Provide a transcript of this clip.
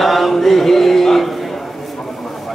शान्तिः।